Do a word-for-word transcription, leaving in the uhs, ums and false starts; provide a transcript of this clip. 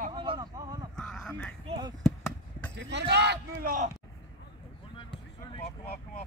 Det er for godt, Møller! Kom op, kom op, kom op.